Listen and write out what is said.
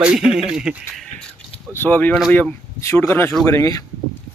भाई। सो अभी मैंने भाई अब शूट करना शुरू करेंगे।